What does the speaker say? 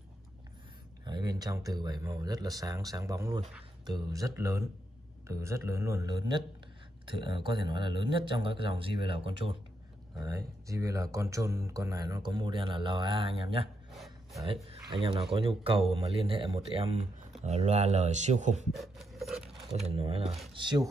Đấy, bên trong từ bảy màu rất là sáng, sáng bóng luôn, từ rất lớn, từ rất lớn luôn, lớn nhất, có thể nói là lớn nhất trong các dòng JBL Control. Đấy, JBL Control con này nó có model là LA anh em nhé. Đấy, anh em nào có nhu cầu mà liên hệ một em loa lời siêu khủng, có thể nói là siêu.